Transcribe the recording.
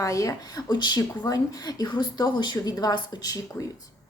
Очікувань і груз того, що від вас очікують.